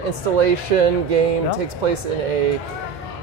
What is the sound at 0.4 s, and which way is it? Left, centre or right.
Speech, right.